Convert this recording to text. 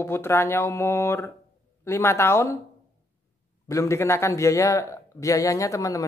Putranya umur 5 tahun belum dikenakan biayanya teman-teman.